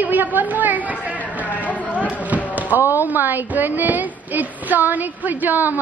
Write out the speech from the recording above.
We have one more. Oh my goodness, it's Sonic Pajama.